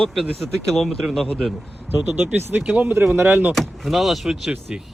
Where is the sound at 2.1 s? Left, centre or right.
Right.